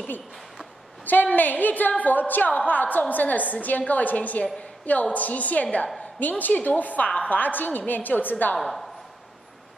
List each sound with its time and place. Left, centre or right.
1.0 s a woman's voice: left
6.1 s a woman's voice: left
8.5 s speech: centre